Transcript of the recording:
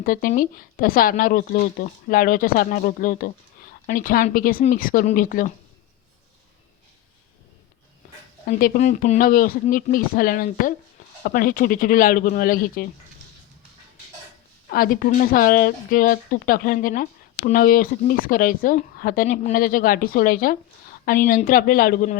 तर ते मी त्या सारणावर ओतलं होतं, लाडवाच्या सारणावर ओतलं होतं आणि छानपैकी असं मिक्स करून घेतलं. आणि ते पण पुन्हा व्यवस्थित नीट मिक्स झाल्यानंतर आपण हे छोटे छोटे लाडू बनवायला घ्यायचे. आधी पूर्ण जेव्हा तूप टाकल्यानंतर ना पुन्हा व्यवस्थित मिक्स करायचं हाताने, पुन्हा त्याच्या गाठी सोडायच्या आणि नंतर आपले लाडू बनवायचे.